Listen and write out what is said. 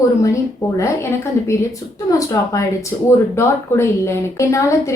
1 மணி போல் எனக்கு அந்த பீரியட் சுத்தமாக ஸ்டாப் ஆயிடுச்சு. ஒரு டாட் கூட இல்லை எனக்கு. என்னால்.